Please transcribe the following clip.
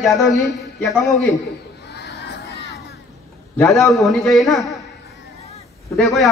ज्यादा होगी या कम होगी? ज्यादा होनी चाहिए ना। तो देखो।